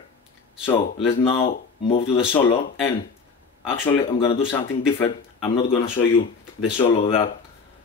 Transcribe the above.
So let's now move to the solo, and actually I'm gonna do something different. I'm not gonna show you the solo that